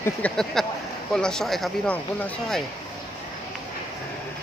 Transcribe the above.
คนละซอยครับพี่น้องคนละซอย